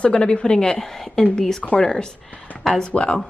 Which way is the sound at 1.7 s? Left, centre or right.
Left.